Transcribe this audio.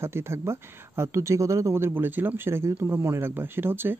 সাথেই থাকবা। আর তো যে কথাটা তোমাদের বলেছিলাম সেটা কিন্তু তোমরা মনে রাখবা, সেটা হচ্ছে।